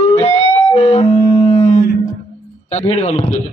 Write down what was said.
त्या भेट घालून देतो.